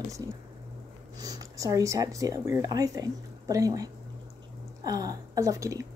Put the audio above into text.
Sorry you had to see that weird eye thing. But anyway, I love Kitty.